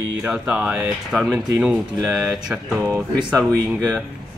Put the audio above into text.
In realtà è totalmente inutile, eccetto Crystal Wing.